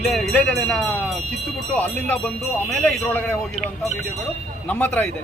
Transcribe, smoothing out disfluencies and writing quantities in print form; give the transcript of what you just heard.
ಇಳೆದೆಲೆನ ಕಿತ್ತುಬಿಟ್ಟು ಅಲ್ಲಿಂದ ಬಂದು ಆಮೇಲೆ ಇದ್ರೊಳಗಡೆ ಹೋಗಿರುವಂಥ ವಿಡಿಯೋಗಳು ನಮ್ಮ ಹತ್ರ ಇದೆ.